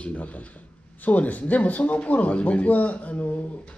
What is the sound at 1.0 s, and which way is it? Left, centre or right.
A man's voice, left.